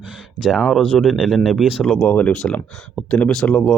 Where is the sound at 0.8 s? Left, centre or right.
Centre.